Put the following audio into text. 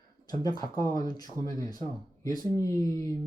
점점 가까워가는 죽음에 대해서 예수님.